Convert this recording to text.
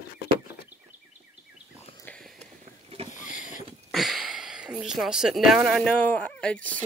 I'm just not sitting down. I know it's